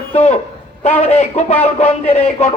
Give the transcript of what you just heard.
তাহলে এই গোপালগঞ্জের এই ঘটনা।